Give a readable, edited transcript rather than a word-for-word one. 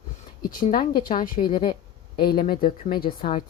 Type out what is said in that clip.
İçinden geçen şeyleri eyleme dökme cesareti.